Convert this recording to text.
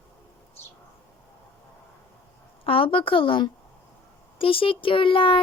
Al bakalım. Teşekkürler.